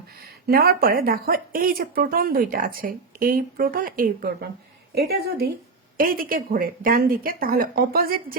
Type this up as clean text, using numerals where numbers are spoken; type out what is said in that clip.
নেওয়ার পরে দেখো এই যে প্রোটন দুইটা আছে, এই প্রোটন এই প্রোটন, এটা যদি এই দিকে ঘোরে ডান দিকে, তাহলে অপোজিট যে